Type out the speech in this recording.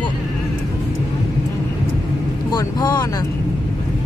บ่นพ่อน่ะ